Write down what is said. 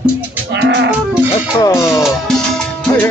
Eso.